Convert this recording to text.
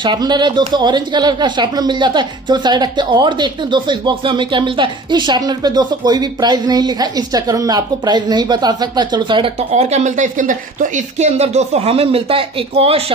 Sharpener है दोस्तों, orange colour का शार्पनर मिल जाता है। चलो साइड रखते हैं और देखते हैं दोस्तों इस बॉक्स में हमें क्या मिलता है। इस शार्पनर पे दोस्तों कोई भी प्राइस नहीं लिखा है, इस चक्कर में मैं आपको प्राइस नहीं बता सकता। चलो साइड रखता हूँ। और क्या मिलता है इसके अंदर, तो इसके अंदर दोस्तों हमें मिलता है एक और।